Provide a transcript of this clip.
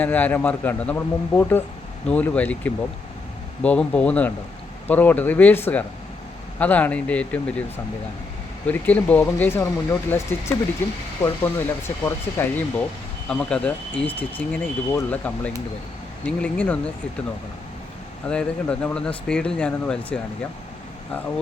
ഞാനൊരു arrow mark കണ്ടോ, നമ്മൾ മുമ്പോട്ട് നൂല് വലിക്കുമ്പം ബോബൻ പോകുന്നത് കണ്ടോ, പുറകോട്ട് റിവേഴ്സ് കറങ്ങും. അതാണ് ഇതിന്റെ ഏറ്റവും വലിയൊരു സംവിധാനം. ഒരിക്കലും ബോബൻ കേസ് നമ്മൾ മുന്നോട്ടില്ല, സ്റ്റിച്ച് പിടിക്കും, കുഴപ്പമൊന്നുമില്ല. പക്ഷേ കുറച്ച് കഴിയുമ്പോൾ നമുക്കത് ഈ സ്റ്റിച്ചിങ്ങിന് ഇതുപോലുള്ള കംപ്ലൈൻറ്റ് വരും. നിങ്ങളിങ്ങനെ ഒന്ന് ഇട്ട് നോക്കണം. അതായത് കണ്ടോ, നമ്മളൊന്ന് സ്പീഡിൽ ഞാനൊന്ന് വലിച്ച് കാണിക്കാം.